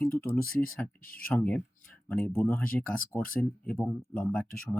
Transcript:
কিন্তু তনুশ্রীর সঙ্গে মানে বুনো হাঁসে কাজ করছেন এবং লম্বা একটা সময়।